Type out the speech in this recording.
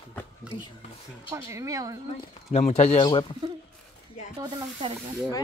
¿Cuál es mío? La muchacha ya fue. Ya. Todo te la cuchara.